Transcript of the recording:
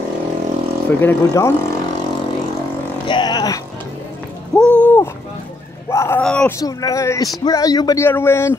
We're gonna go down. Yeah. Woo! Wow, so nice. Where are you, buddy Arwen?